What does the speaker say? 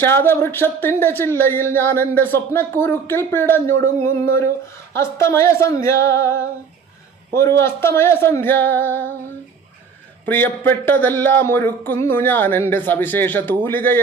വിഷാദവൃക്ഷത്തിന്റെ ചില്ലയിൽ ഞാൻ എന്റെ സ്വപ്നക്കുരുക്കിൽ പിടഞ്ഞൊടുങ്ങുന്നൊരു അസ്തമയ സന്ധ്യ, ഒരു അസ്തമയ സന്ധ്യ. പ്രിയപ്പെട്ടതെല്ലാം ഒരുക്കുന്നു ഞാൻ എന്റെ സവിശേഷ തൂലികയെ.